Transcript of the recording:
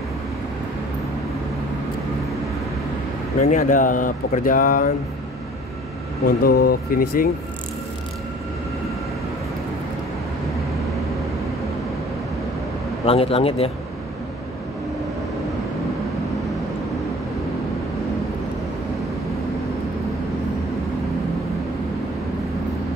Nah, ini ada pekerjaan untuk finishing. Langit-langit ya.